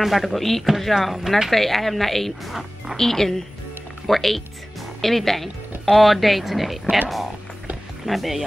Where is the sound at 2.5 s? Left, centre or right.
Centre.